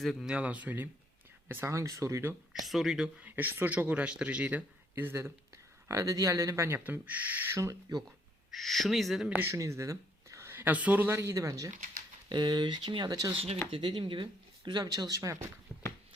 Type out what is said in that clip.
İzledim, ne yalan söyleyeyim. Mesela hangi soruydu? Şu soruydu. Ya şu soru çok uğraştırıcıydı. İzledim. Hadi diğerlerini ben yaptım. Şunu yok. Şunu izledim, bir de şunu izledim. Ya sorular iyiydi bence. Kimyada çalışınca bitti. Dediğim gibi güzel bir çalışma yaptık.